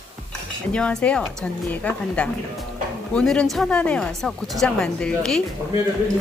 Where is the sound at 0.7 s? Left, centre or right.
Centre.